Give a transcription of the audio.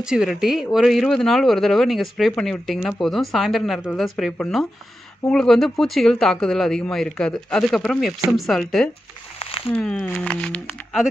பூச்சி விரட்டி ஒரு 20 நாள் ஒரு தடவை நீங்கள் ஸ்ப்ரே பண்ணி விட்டிங்கன்னா போதும். சாயந்தர நேரத்தில் தான் ஸ்ப்ரே பண்ணணும். உங்களுக்கு வந்து பூச்சிகள் தாக்குதல் அதிகமாக இருக்காது. அதுக்கப்புறம் எப்சம் சால்ட்டு. அது.